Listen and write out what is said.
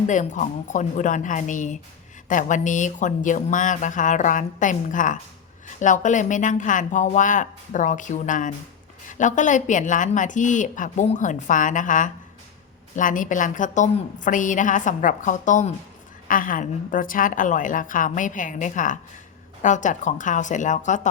เดิมของคนอุดรธานี แต่วันนี้คนเยอะมากนะคะ ร้านเต็มค่ะ เราก็เลยไม่นั่งทานเพราะว่ารอคิวนาน เราก็เลยเปลี่ยนร้านมาที่ผักบุ้งเหินฟ้านะคะ ร้านนี้เป็นร้านข้าวต้มฟรีนะคะสำหรับข้าวต้ม อาหารรสชาติอร่อยราคาไม่แพงด้วยค่ะ เราจัดของคาวเสร็จแล้วก็ต่อ